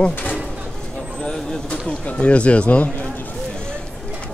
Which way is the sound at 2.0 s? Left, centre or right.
Left.